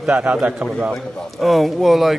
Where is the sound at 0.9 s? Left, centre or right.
Centre.